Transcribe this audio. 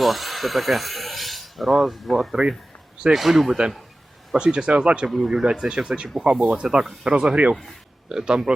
Це таке. Раз, два, три. Все як ви любите. Пошли, зараз я дальше буду удивлятися, ще все чепуха було. Це так, розогрів. Там просто.